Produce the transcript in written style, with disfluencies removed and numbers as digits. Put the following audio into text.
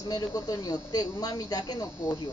めることによって、旨味だけのコーヒーを。